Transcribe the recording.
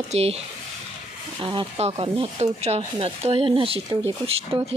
Ces tos kom nag tu tso mam tuaj, yog nag tsis tu ces kuj tsis tuaj thiab.